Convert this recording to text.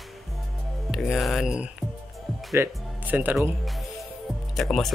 Dengan Red Sentarum. Kita akan masuk.